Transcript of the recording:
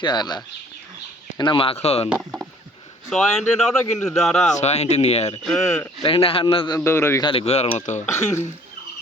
শালা এনা মাখন। 6 ইঞ্চি কিন্তু দাঁড়াও। 6 ইঞ্চি নিয়ার। তাই না, হান্না দৌড়াবি খালি ঘোড়ার মতো।